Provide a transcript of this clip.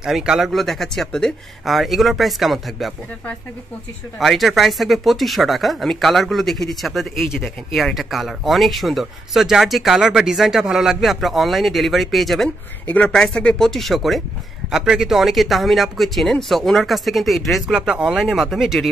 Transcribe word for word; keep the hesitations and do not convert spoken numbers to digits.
আমি কালারগুলো দেখাচ্ছি আপনাদের। আর এগুলোর প্রাইস কেমন থাকবে আপু? এটার প্রাইস থাকবে পঁচিশশো টাকা। আর এটার প্রাইস থাকবে পঁচিশশো টাকা। আমি কালারগুলো দেখিয়ে দিচ্ছি আপনাদের। এই যে দেখেন, এই আর একটা কালার অনেক সুন্দর। সো যার যে কালার বা ডিজাইনটা ভালো লাগবে আপনারা অনলাইনে ডেলিভারি পেয়ে যাবেন। এগুলোর প্রাইস থাকবে পঁচিশশো করে। আপনারা কিন্তু অনেকে তাহমিনা আপুকে চেনেন, সো ওনার কাছ থেকে কিন্তু এই ড্রেসগুলো আপনারা অনলাইনের মাধ্যমে।